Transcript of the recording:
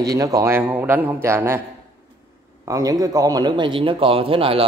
Zin nó còn em không đánh không chà nè. Còn những cái con mà nước men zin nó còn thế này là.